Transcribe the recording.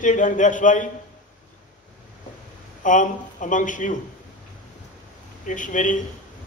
And that's why I'm amongst you. It's very